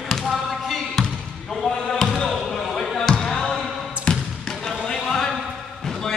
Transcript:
The top of the key. You don't want it down the middle. We're going to go right down the alley, right down the lane line.